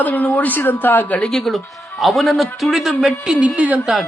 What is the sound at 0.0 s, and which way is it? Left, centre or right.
A woman's voice, left.